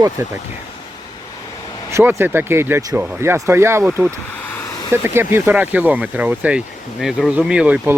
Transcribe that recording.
Що це таке? Що це таке і для чого? Я стояв отут. Це таке 1,5 кілометра, оцей незрозумілий.